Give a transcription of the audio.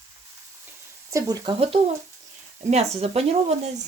Цибулька готова, м'ясо запаніроване.